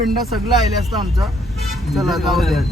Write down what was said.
बिंडा सगळं आले असतं आमचा. चला जाऊ दे.